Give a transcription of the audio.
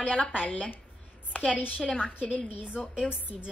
Alla pelle, schiarisce le macchie del viso e ossigena.